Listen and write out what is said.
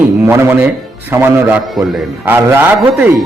মনে মনে সামান্য রাগ করলেন। আর রাগ হতেই